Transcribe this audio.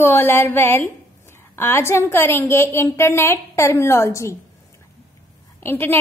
All are well. आज हम करेंगे internet terminology. Internet.